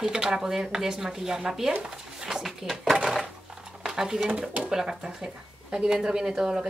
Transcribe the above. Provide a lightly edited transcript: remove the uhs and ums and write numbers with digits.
Aceite para poder desmaquillar la piel. Así que aquí dentro, con la cartajeta. Aquí dentro viene todo lo que